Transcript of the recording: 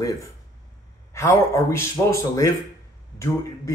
Live? How are we supposed to live?